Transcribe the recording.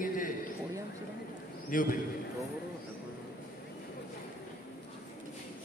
New Breed.